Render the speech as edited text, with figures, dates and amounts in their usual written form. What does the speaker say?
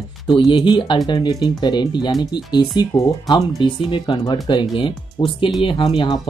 तो यही alternating current यानी कि एसी को हम डीसी में कन्वर्ट करेंगे। उसके लिए हम यहाँ